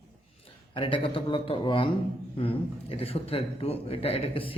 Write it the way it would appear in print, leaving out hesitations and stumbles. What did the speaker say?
আর এটা কত বলতো? ওয়ান। এটা সূত্রের টু, এটাকে।